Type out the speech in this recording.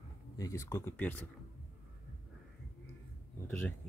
Видите, сколько перцев. Вот уже.